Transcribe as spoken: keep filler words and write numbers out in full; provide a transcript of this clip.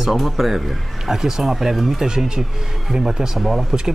Só uma prévia. Aqui é só uma prévia, muita gente vem bater essa bola. Por isso que